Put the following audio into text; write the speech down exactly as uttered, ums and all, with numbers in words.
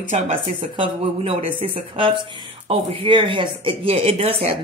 We talk about Six of Cups. Well, we know that Six of Cups over here has, yeah, it does have.